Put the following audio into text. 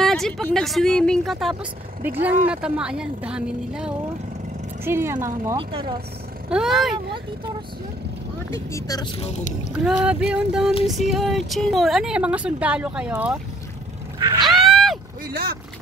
Imagine pag nag-swimming ka tapos biglang natamaan yan. Ang dami nila, oh. Sino yan, mama mo? Tita Ross. Ay! Mama mo, Tito Ross yun. Putik, Tita Ross mo. Grabe, ang daming sea urchin. Oh, ano yan, mga sundalo kayo? Uy, love!